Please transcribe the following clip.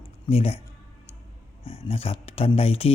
นี่แหละ นะครับท่านใดที่